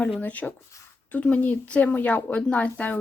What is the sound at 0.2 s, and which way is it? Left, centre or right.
Speech, left.